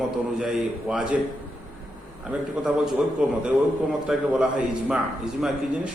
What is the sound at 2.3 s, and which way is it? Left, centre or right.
A man's voice, centre.